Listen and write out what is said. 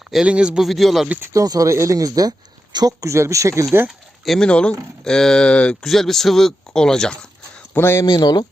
Eliniz bu videolar bittikten sonra elinizde çok güzel bir şekilde emin olun güzel bir sıvı olacak. Buna emin olun.